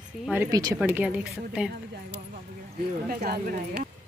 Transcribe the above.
हमारे पीछे पड़ गया, देख सकते हैं।